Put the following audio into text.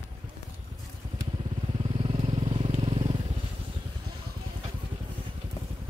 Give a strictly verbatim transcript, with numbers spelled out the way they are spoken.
(no speech)